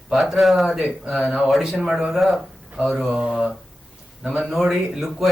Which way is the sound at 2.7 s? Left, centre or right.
Centre.